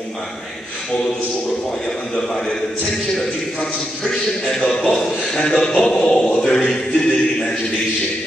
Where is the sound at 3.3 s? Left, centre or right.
Left.